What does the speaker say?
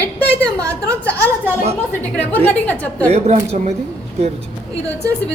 అయితే మాత్రం చాలా చాలా ఇన్నోసెంట్. ఇక్కడ ఎవరిని అడిగినా చెప్తారు. ఏ బ్రాంచ్ అమ్మది? పేరు చెప్పు. ఇది వచ్చేసి.